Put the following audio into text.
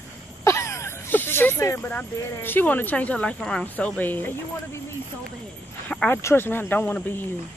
She said, but I'm dead ass. She want to change her life around so bad. And you want to be me so bad. I trust me, I don't want to be you.